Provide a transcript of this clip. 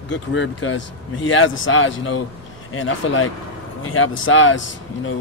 Good career because, I mean, he has the size, and I feel like when you have the size,